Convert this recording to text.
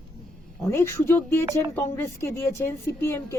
অনেক সুযোগ দিয়েছেন, কংগ্রেসকে দিয়েছেন, সিপিএমকে।